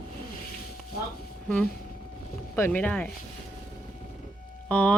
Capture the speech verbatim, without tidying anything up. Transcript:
หืมเปิดไม่ได้ อ๋อ